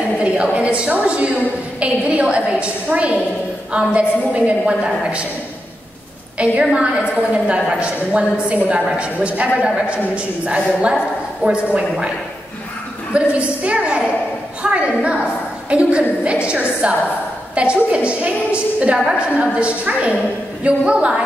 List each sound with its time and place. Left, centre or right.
0.2 s a woman's voice: right
6.3 s a woman's voice: right
13.1 s a woman's voice: right